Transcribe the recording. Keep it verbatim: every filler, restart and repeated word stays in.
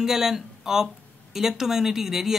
Angle of electromagnetic radiation.